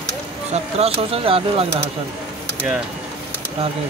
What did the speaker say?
1700 से ज़्यादा लग रहा है सर। क्या टारगेट?